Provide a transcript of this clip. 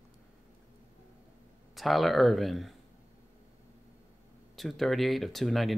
Tyler Ervin, 238 of 299.